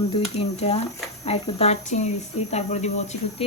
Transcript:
2-3টা, আর একটু দারচিনি দিচ্ছি। তারপরে দিব হচ্ছে একটু।